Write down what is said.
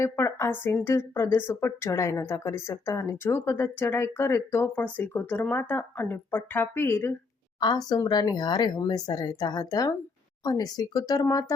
પણ આ સિંધ પ્રદેશ ઉપર ચડાઈ નહોતા કરી શકતા અને જો કદાચ ચડાઈ કરે તો પણ સિકોતર માતા અને પઠ્ઠાપીર આ સુમરાની હારે હંમેશા રહેતા હતા. અને સિકોતર માતા.